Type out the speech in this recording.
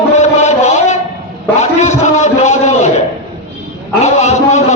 গৈ পেলাই কয়, পাকিস্তানত যোৱা যেন লাগে। আৰু আজমল।